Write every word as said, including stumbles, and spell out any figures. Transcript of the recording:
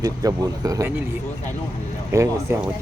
เพชรบูรณ์ แม่นี่หลี เออแซ่บ.